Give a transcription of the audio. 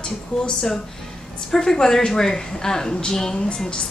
Too cool, so it's perfect weather to wear jeans and just